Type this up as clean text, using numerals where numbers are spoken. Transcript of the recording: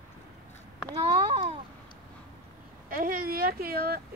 No. Ese día que yo.